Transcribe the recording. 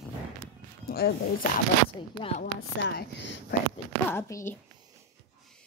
Perfect puppy.